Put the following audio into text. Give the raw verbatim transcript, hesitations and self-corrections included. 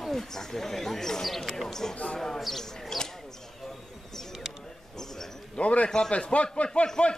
Dobre, chlapec, poď, poď, poď, poď!